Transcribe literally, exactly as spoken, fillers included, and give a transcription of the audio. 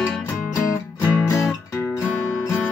(no speech)